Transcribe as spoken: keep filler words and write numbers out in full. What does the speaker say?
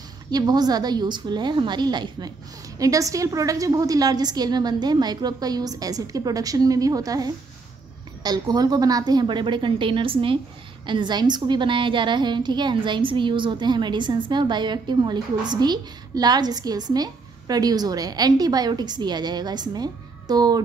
ये बहुत ज़्यादा यूज़फुल है हमारी लाइफ में। इंडस्ट्रियल प्रोडक्ट जो बहुत ही लार्ज स्केल में बनते हैं, माइक्रोब का यूज़ एसिड के प्रोडक्शन में भी होता है, अल्कोहल को बनाते हैं बड़े बड़े कंटेनर्स में, एंजाइम्स को भी बनाया जा रहा है, ठीक है, एंजाइम्स भी यूज़ होते हैं मेडिसिन में, और बायोएक्टिव मॉलिक्यूल्स भी लार्ज स्केल्स में प्रोड्यूस हो रहे हैं। एंटीबायोटिक्स भी आ जाएगा इसमें। तो।